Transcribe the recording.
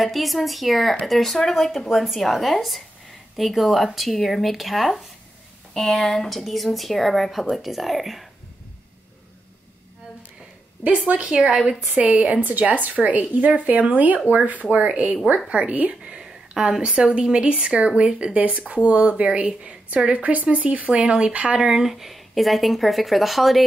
But these ones here, they're sort of like the Balenciagas. They go up to your mid-calf, and these ones here are by Public Desire. This look here, I would say and suggest for either family or for a work party. So the midi skirt with this cool, very sort of Christmassy flannelly pattern is, I think, perfect for the holidays.